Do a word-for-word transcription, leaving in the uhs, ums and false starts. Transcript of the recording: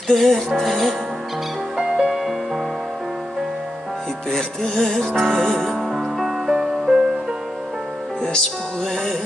Perderte y perderte después.